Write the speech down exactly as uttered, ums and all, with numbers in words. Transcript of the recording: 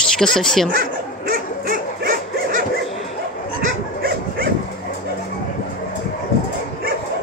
Совсем.